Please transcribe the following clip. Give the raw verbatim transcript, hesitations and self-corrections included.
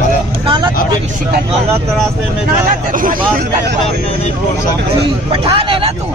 नाला तुम्हारी शिकल पर, गलत रास्ते में नाला तुम्हारी शिकल पर। पठान है ना तू।